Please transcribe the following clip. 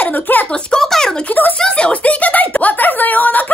のケアと思考回路の軌道修正をしていかないと、私のような。